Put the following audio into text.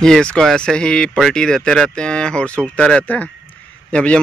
ये इसको ऐसे ही पलटी देते रहते हैं और सूखता रहता है। जब ये।